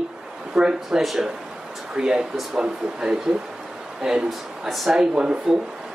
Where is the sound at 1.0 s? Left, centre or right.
Centre.